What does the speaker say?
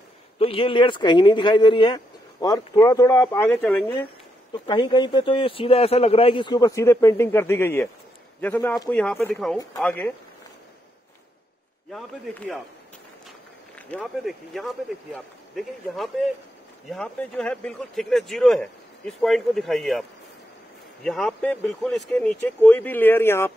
तो ये लेयर्स कहीं नहीं दिखाई दे रही है। और थोड़ा थोड़ा आप आगे चलेंगे तो कहीं कहीं पे तो ये सीधा ऐसा लग रहा है कि इसके ऊपर सीधे पेंटिंग कर दी गई है। जैसे मैं आपको यहाँ पे दिखाऊं आगे, यहाँ पे देखिए आप, यहाँ पे देखिए, यहाँ पे देखिए आप, देखिए यहाँ पे जो है बिल्कुल थिकनेस जीरो है। इस पॉइंट को दिखाइए आप, यहाँ पे बिल्कुल इसके नीचे कोई भी लेयर यहाँ।